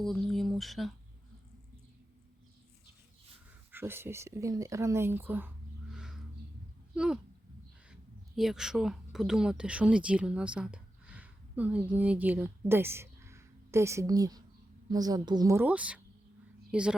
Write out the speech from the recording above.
Холодно йому ще. Щось він раненько. Ну, якщо подумати, що неділю назад, ну, не неділю, десь 10 днів назад був мороз і зразу.